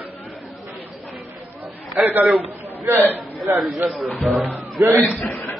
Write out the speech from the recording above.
Elle est allée où? Elle a rejoint son parent. Viens vite.